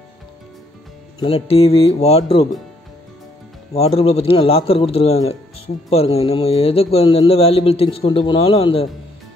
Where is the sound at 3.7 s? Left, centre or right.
Left.